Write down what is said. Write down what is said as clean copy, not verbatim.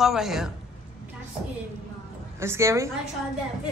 Right here. That's scary, Mom. It's scary? I tried that.